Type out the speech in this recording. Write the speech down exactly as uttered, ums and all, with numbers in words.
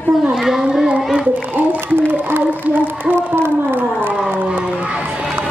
Tangan yang meriah untuk S D Aisyiyah Kota Malang.